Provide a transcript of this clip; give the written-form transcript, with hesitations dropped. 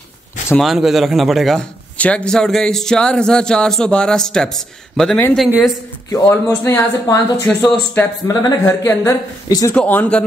सामान को इधर रखना पड़ेगा। Check this out guys, 4412 steps. But the main thing is कि ऑलमोस्ट ना यहाँ से 500-600 स्टेप्स, मतलब मैंने घर के अंदर इस चीज को ऑन करना।